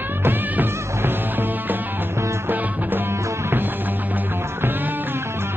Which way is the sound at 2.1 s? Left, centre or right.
Right.